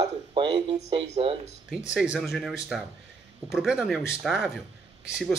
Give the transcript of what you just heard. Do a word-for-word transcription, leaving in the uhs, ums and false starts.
Põe vinte e seis anos. vinte e seis anos de união estável. O problema da união estável é que se você